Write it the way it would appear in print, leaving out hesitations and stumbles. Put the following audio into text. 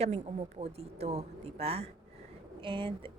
Kaming umupo dito, 'di ba? And